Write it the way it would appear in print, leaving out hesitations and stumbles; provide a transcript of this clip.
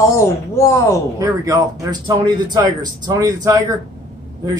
Oh, whoa! Here we go. There's Tony the Tiger. So Tony the Tiger, there's